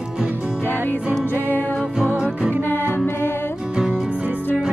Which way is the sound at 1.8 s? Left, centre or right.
Centre.